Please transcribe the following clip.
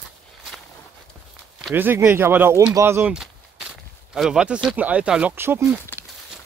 Weiß ich nicht, aber da oben war so ein... Also was ist das, ein alter Lokschuppen?